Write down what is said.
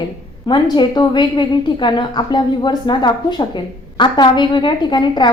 म्हणजे तो वेगवेगळी ठिकाणं आपल्या व्ह्युअर्सना दाखवू शकेल. आता वेगवेगळ्या ठिकाणी.